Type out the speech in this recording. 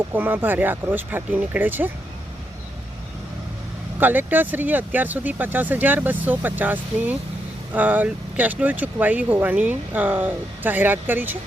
લોકોમાં ભારે આક્રોશ ફાટી નીકળે છે. કલેક્ટરશ્રીએ અત્યાર સુધી 50,250ની કેશડોલ ચૂકવાઈ હોવાની જાહેરાત કરી છે.